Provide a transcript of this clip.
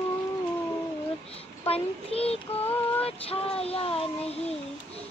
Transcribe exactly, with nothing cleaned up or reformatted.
पंथी को छाया नहीं।